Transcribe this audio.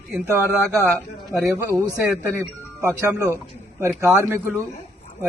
ఇంతవరకు మరి ఊసే ఎత్తని పక్షంలో మరి కార్మికులు.